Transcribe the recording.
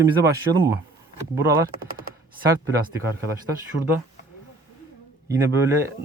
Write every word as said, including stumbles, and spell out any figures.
Bize başlayalım mı? Buralar sert plastik arkadaşlar. Şurada yine böyle.